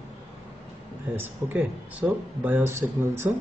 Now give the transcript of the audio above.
Yes, okay. So bias signals.